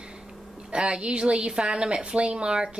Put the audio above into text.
Usually you find them at flea markets.